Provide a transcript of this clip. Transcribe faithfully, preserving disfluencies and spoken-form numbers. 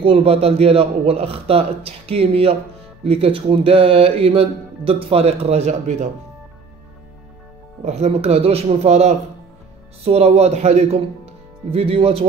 يكون البطل ديالها هو الأخطاء التحكيميه اللي كتكون دائما ضد فريق الرجاء البيضاوي. وحنا ما كنهضروش من فراغ، الصورة واضحة لكم، الفيديوهات.